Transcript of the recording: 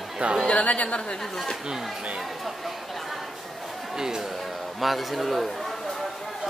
Jalan aja ntar saya dulu. Iya, mati sini dulu.